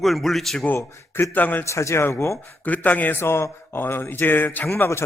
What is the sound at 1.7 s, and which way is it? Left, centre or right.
Speech, left.